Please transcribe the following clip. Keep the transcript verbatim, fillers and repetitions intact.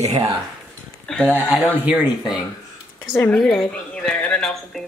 Yeah, but I, I don't hear anything. Because they're muted. Either. I don't know if something.